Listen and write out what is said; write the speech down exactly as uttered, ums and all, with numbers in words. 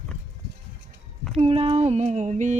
หมู่เหล้าหมู่เบี